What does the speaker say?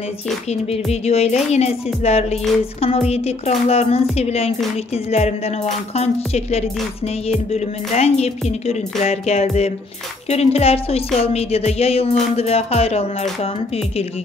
Yepyeni bir video ile yine sizlerleyiz. Kanal 7 ekranlarının sevilen günlük dizilerinden olan Kan Çiçekleri dizisinin yeni bölümünden yepyeni görüntüler geldi. Görüntüler sosyal medyada yayınlandı ve hayranlardan büyük ilgi